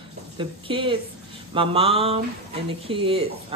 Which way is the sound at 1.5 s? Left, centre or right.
Centre.